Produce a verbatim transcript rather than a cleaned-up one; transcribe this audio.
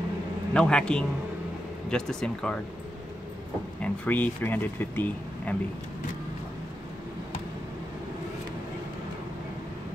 No hacking, just a SIM card and free three hundred fifty M B.